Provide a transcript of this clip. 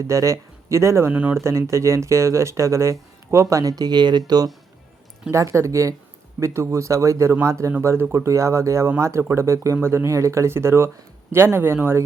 ಇದ್ದಾರೆ. ಇದೆಲ್ಲವನ್ನು ನೋಡುತ್ತಾ ನಿಂತ ಜಯಂತ್ಗೆ ಅಷ್ಟಾಗಲೇ ಕೋಪ ನೆತ್ತಿಗೆ ಏರಿತ್ತು. ಡಾಕ್ಟರ್ಗೆ ಬಿತ್ತು ಗೂಸ. ವೈದ್ಯರು ಮಾತ್ರೆಯನ್ನು ಬರೆದುಕೊಟ್ಟು ಯಾವಾಗ ಯಾವ ಮಾತ್ರೆ ಕೊಡಬೇಕು ಎಂಬುದನ್ನು ಹೇಳಿ ಕಳಿಸಿದರು. ಜಾಹ್ನವಿಯನ್ನು ಹೊರಗೆ.